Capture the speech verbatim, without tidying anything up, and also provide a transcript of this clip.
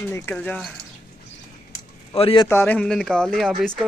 निकल जा। और ये तारे हमने निकाल ली, अब इसको।